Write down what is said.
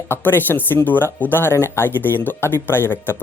Operation ಸಿಂಧೂರ ಉದಾಹರಣೆ ಆಗಿದೆ ಎಂದು ಅಭಿಪ್ರಾಯ ವ್ಯಕ್ತಪಡಿಸಿದರು.